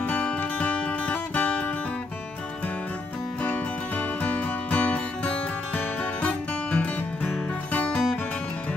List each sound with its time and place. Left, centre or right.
0.0 s music: left
4.2 s music: left